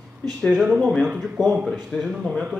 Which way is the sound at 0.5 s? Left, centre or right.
Centre.